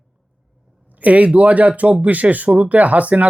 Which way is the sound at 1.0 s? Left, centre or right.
Right.